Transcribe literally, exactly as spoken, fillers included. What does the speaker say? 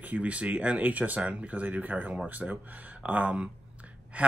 Q V C and H S N, because they do carry Hallmarks though, um,